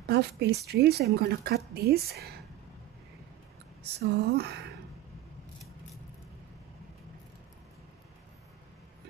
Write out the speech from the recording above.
Puff pastry. So I'm gonna cut this. So.